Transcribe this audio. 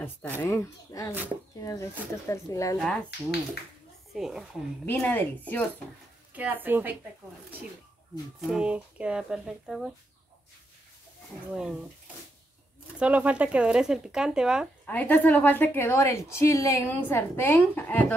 Está, ¿eh? Ah, qué verdecito está el cilantro. Ah, sí. Sí. Combina delicioso. Queda perfecta con el chile. Sí, queda perfecta, güey. Bueno. Solo falta que dores el picante, ¿va? Ahorita solo falta que dore el chile en un sartén.